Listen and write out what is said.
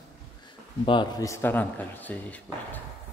Бар, ресторан, кажется, здесь будет.